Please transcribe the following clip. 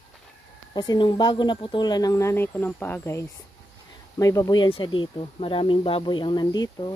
Kasi nung bago naputulan ng nanay ko ng paa guys, may babuyan siya dito. Maraming baboy ang nandito.